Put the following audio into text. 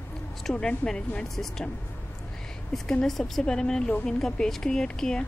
Student management system. इसके अंदर सबसे पहले मैंने लॉगिन का पेज क्रिएट किया है।